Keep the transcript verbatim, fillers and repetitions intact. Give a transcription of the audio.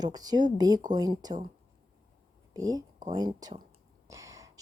Конструкцію be going to. Be going to.